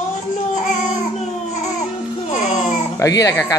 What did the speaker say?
No, no, ya ke? Bagilah kakak.